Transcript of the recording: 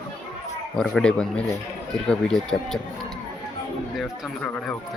ಹೊರಗಡೆ ಬಂದಮೇಲೆ ತಿರ್ಗಾ ವೀಡಿಯೋ ಕ್ಯಾಪ್ಚರ್ ಮಾಡ್ತೀನಿ. ದೇವಸ್ಥಾನದ ಒಳಗಡೆ ಹೋಗ್ತಾ.